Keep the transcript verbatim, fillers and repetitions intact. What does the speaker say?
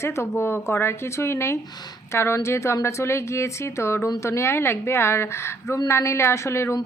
তবুও করার কিছুই নেই, কারণ যেহেতু আমরা চলেই গিয়েছি তো রুম তো নেওয়াই লাগবে। আর রুম না নিলে আসলে রুম।